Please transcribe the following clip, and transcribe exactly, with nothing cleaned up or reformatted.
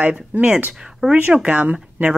Mint Original Gum, never.